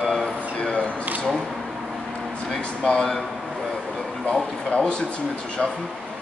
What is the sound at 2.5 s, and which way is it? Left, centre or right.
Speech, centre.